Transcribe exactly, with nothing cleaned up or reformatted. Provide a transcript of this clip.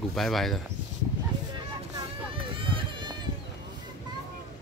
股白白的。